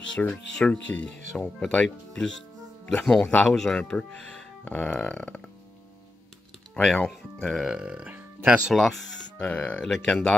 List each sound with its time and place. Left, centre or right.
0.3 s speech: centre
6.7 s speech: centre
7.6 s speech: centre
8.1 s music: right
8.7 s speech: centre